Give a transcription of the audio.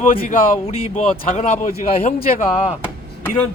아버지가 우리 뭐 작은 아버지가 형제가 이런.